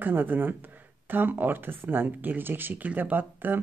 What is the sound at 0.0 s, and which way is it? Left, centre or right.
Speech, right.